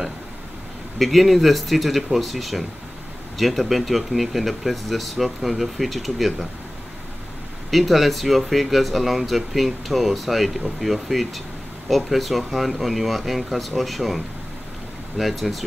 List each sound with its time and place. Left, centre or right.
0.9 s speech: centre
7.7 s speech: centre